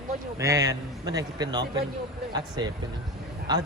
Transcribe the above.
แม่นมันยังสิเป็นหนองเป็นอักเสบเป็นหยังเอา